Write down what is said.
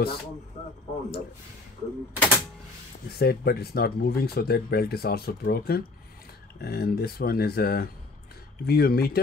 Set, but it's not moving, so that belt is also broken. And this one is a VU meter.